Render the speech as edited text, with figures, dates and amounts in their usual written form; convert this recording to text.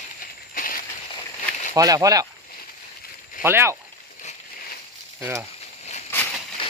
พอแล้ว พอแล้ว พอแล้ว เออ